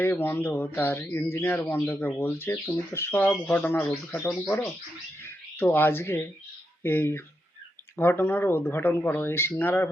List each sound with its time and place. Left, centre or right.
0.0 s speech: left